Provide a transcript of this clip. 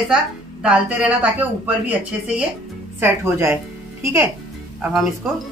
ऐसा डालते रहना ताकि ऊपर भी अच्छे से ये सेट हो जाए। ठीक है, अब हम इसको